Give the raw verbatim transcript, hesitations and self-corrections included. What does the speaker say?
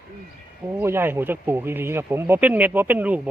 โอ้ยายหูจักปลูกอีหลีครับผมบ่เป็นเม็ดบ่เป็นลูก